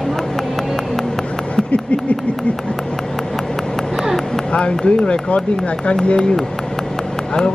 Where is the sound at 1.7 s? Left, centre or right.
Left.